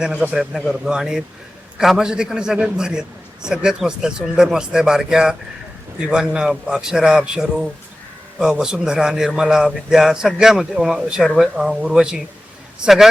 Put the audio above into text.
देण्याचा प्रयत्न करतो आणि कामाच्या ठिकाणी सगळेच भारी आहेत, सगळेच मस्त आहेत, सुंदर मस्त आहे. बारक्या, इवन अक्षरा, शरू, वसुंधरा, निर्मला, विद्या, सगळ्यामध्ये उर्वशी, सगळ्या.